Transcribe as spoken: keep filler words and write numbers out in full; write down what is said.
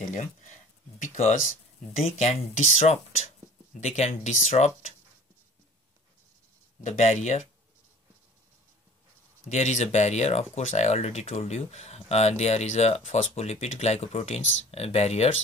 Because they can disrupt they can disrupt the barrier. There is a barrier, of course I already told you, uh, there is a phospholipid glycoproteins uh, barriers.